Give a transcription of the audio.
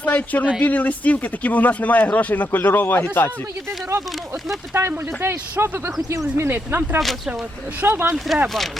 Навіть чорно-білі листівки, такі, бо в нас немає грошей на кольорову агітацію. Але що ми єдине робимо? От ми питаємо людей, що би ви хотіли змінити. Нам треба це, от що вам треба?